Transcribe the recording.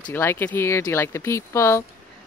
Do you like it here? Do you like the people?